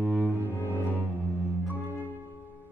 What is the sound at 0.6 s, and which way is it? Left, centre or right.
Cello, left.